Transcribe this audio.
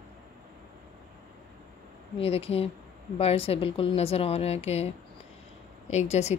ये देखें, बाहर से बिल्कुल नज़र आ रहा है कि एक जैसी।